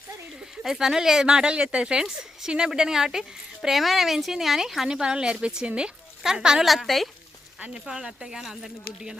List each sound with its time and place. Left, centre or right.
0.6 s a woman's voice: centre
6.7 s speech: centre
7.6 s a woman's voice: centre